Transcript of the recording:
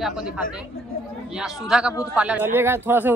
आपको दिखाते हैं। यहाँ सुधा का ब्यूटी पार्लर। चलिएगा थोड़ा सा।